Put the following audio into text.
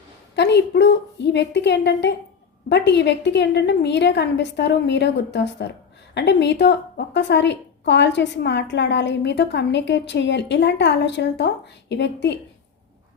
కానీ ఇప్పుడు ఈ వ్యక్తికి ఏంటంటే, బట్ ఈ వ్యక్తికి ఏంటంటే మీరే కనిపిస్తారు, మీరే గుర్తొస్తారు. అంటే మీతో ఒక్కసారి కాల్ చేసి మాట్లాడాలి, మీతో కమ్యూనికేట్ చేయాలి, ఇలాంటి ఆలోచనలతో ఈ వ్యక్తి.